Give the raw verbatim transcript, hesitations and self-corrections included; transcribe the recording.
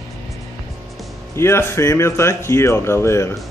E a fêmea tá aqui, ó, galera.